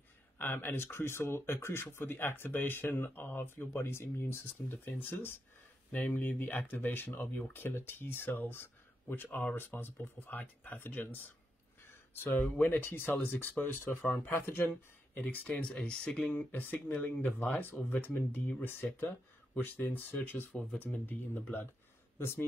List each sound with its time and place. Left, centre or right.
0.4 s speech: left
3.7 s speech: left
11.8 s a sound: left
12.3 s speech: left
15.1 s speech: left
16.3 s speech: left